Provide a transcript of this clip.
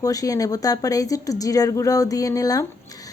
কষিয়ে নেব। তারপর এই যে একটু জিরার গুঁড়াও দিয়ে নিলাম।